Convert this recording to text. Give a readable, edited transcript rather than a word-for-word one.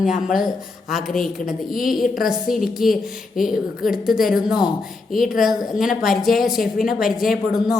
നമ്മൾ ആഗ്രഹിക്കുന്നത്. ഈ ഡ്രസ്സ് എനിക്ക് എടുത്തു തരുന്നോ, ഈ ഡ്രസ്സ് ഇങ്ങനെ ഷെഫീനെ പരിചയപ്പെടുന്നോ.